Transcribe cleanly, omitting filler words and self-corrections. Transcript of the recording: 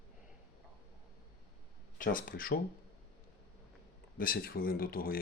Час прийшов. 10 хвилин до того, як.